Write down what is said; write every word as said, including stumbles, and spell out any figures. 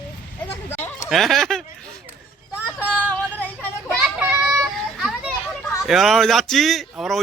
হ্যাঁ, এবার আমরা যাচ্ছি, আমরা।